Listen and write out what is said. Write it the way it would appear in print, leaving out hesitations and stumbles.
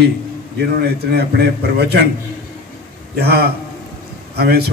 जिन्होंने इतने अपने प्रवचन यहाँ हमें।